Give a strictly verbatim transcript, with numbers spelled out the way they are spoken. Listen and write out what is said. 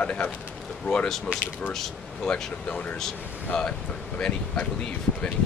To have the broadest, most diverse collection of donors uh, of any, I believe, of any.